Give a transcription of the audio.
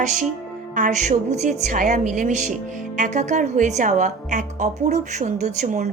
রাশি আর সবুজের ছায়া মিলেমিশে একাকার হয়ে যাওয়া এক অপরূপ সৌন্দর্য।